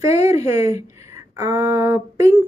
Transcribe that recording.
Fair है, pink.